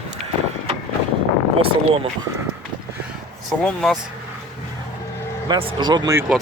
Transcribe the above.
По салону. Салон у нас без жодної.